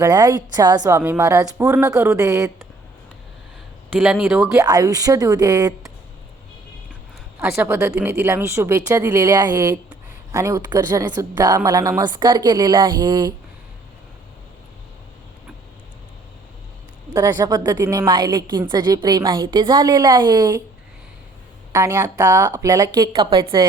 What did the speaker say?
सगळ्या इच्छा स्वामी महाराज पूर्ण करू देत, तिला निरोगी आयुष्य देऊ देत. अशा पद्धतीने तिला मी शुभेच्छा दिलेल्या आहेत आणि उत्कर्षाने सुद्धा मला नमस्कार केलेला आहे. तर अशा पद्धतीने मायलेकींचं जे प्रेम आहे ते झालेलं आहे. आणि आता आपल्याला केक कापायचा आहे.